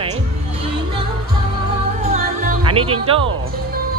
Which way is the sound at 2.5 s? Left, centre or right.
Centre.